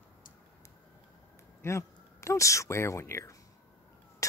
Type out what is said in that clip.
You know, don't swear when you're